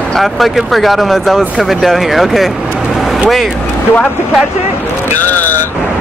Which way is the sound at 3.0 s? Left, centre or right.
Centre.